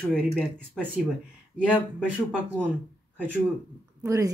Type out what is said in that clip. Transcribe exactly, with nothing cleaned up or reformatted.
Ребятки, спасибо. Я большой поклон хочу выразить.